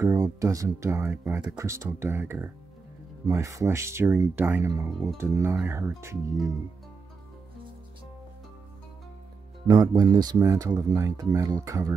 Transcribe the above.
girl doesn't die by the crystal dagger, my flesh-searing dynamo will deny her to you. Not when this mantle of ninth metal covers.